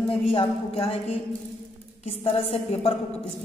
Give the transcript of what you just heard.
में भी आपको क्या है कि किस तरह से पेपर को।